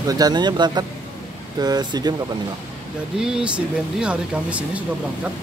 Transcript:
Rencananya berangkat ke SEA Games kapan nih, Bang? Jadi si Bendi hari Kamis ini sudah berangkat.